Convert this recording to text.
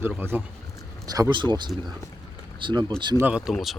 들어가서 잡을 수가 없습니다. 지난번 집 나갔던 것처럼.